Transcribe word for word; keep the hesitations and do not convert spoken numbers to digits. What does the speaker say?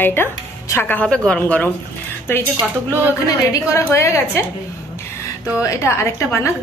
এটা ছাঁকা হবে গরম গরম। তো এই যে কতগুলো ওখানে রেডি করা হয়ে গেছে, তো এটা আরেকটা বানা।